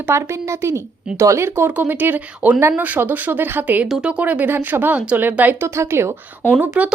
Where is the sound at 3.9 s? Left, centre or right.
Centre.